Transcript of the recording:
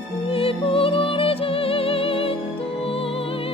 Di puro argento.